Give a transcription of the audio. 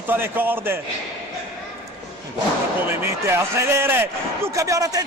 Alle corde. Guarda come mette a sedere Luca Biora, attenzione.